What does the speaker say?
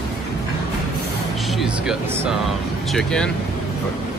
She's got some chicken.